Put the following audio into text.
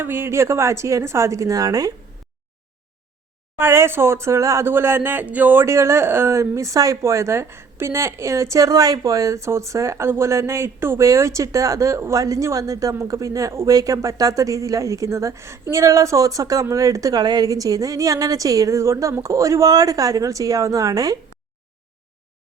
Video ഒക്കെ watch ചെയ്യാനും സാധിക്കുന്നതാണ്. പഴയ സോക്സുകൾ, അതുപോലെ തന്നെ ജോഡികൾ മിസ്സായി പോയത്, പിന്നെ ചെറുതായി പോയ സോക്സ്, അതുപോലെ തന്നെ ഇട്ട് ഉപയോഗിച്ചിട്ട് അത് വലിഞ്ഞു വന്നിട്ട് നമുക്ക് പിന്നെ ഉപയോഗിക്കാൻ പറ്റാത്ത രീതിയിലായിരിക്കുന്നത്, ഇങ്ങനെയുള്ള സോക്സൊക്കെ നമ്മൾ എടുത്ത് കളയായിരിക്കും ചെയ്യുന്നത്. ഇനി അങ്ങനെ ചെയ്യരുത്. ഇതുകൊണ്ട് നമുക്ക് ഒരുപാട് കാര്യങ്ങൾ ചെയ്യാവുന്നതാണ്.